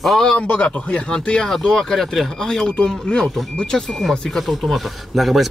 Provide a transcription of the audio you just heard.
A, am băgat-o. Ia, a întâia, a doua, care a treia. A, e nu e autom. Bă, ce ați făcut, m-a stricat automata. Dacă mai